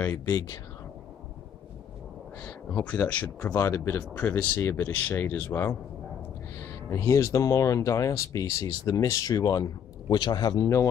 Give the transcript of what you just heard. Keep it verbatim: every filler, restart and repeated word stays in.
Very big. And hopefully that should provide a bit of privacy, a bit of shade as well. And here's the Maurandya species, the mystery one, which I have no